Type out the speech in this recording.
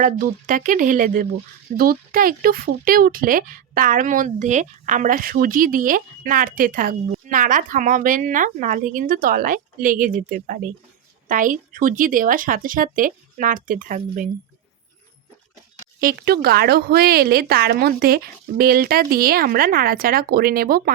দুধটাকে ঢেলে দেব। দুধটা একটু ফুটে উঠলে তার মধ্যে আমরা সুজি দিয়ে নাড়তে থাকব। নাড়া থামাবেন না, নাহলে কিন্তু তলায় লেগে যেতে পারে। তাই সুজি দেওয়ার সাথে সাথে নাড়তে থাকবেন। একটু গাঢ় হয়ে এলে তার মধ্যে বেলটা দিয়ে আমরা নাড়াচাড়া করে নেব।